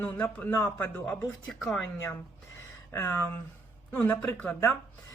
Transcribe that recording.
Ну, нападу або втікання. Ну, наприклад, да?